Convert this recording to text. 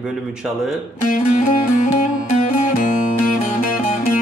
Bölümü çalıp.